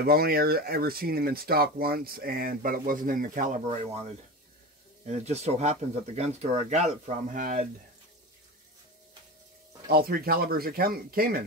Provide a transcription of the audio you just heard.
I've only ever seen them in stock once, but it wasn't in the caliber I wanted. And it just so happens that the gun store I got it from had all three calibers it came in.